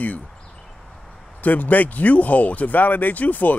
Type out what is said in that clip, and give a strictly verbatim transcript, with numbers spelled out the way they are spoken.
You, to make you whole, to validate you fully.